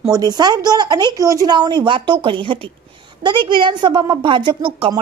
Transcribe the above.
મોદી સાહેબ દ્વારા અનેક યોજનાઓની વાતો કરી હતી. દરેક વિધાનસભામાં ભાજપનું કમળ.